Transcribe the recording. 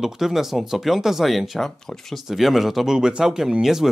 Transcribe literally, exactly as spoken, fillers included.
Produktywne są co piąte zajęcia, choć wszyscy wiemy, że to byłby całkiem niezły.